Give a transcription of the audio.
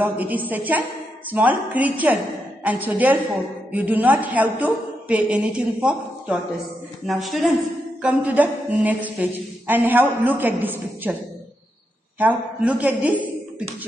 It is such a small creature, and so therefore you do not have to pay anything for tortoise. Now students, come to the next page and have look at this picture. Have look at this picture.